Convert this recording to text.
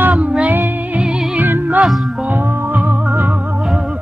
Rain must fall.